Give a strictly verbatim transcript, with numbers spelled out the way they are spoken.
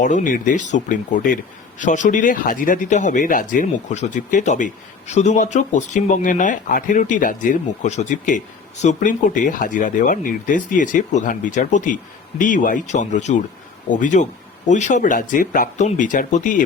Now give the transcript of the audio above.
বড় নির্দেশ সুপ্রিম কোর্টের। সশরীরে হাজিরা দিতে হবে রাজ্যের মুখ্য সচিবকে। তবে শুধুমাত্র পশ্চিমবঙ্গে নয়, আঠেরোটি রাজ্যের মুখ্য সচিবকে সুপ্রিম কোর্টে হাজিরা দেওয়ার নির্দেশ দিয়েছে প্রধান বিচারপতি ডি ওয়াই চন্দ্রচূড়। অভিযোগ, ওইসব রাজ্যে প্রাক্তন বিচারপতি।